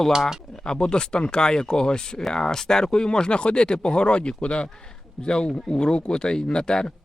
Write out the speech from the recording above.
Або до станка якогось. А стеркою можна ходити по городі, куди взяв у руку та й натер.